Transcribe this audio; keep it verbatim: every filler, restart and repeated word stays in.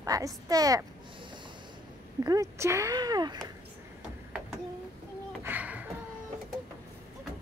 Five step. Good job.